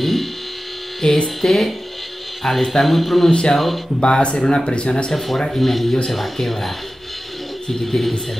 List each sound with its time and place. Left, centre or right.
0.0 s a sound: centre
1.0 s speech: centre
1.5 s speech: centre
3.3 s speech: centre
3.5 s speech: centre
4.0 s speech: left
5.1 s speech: centre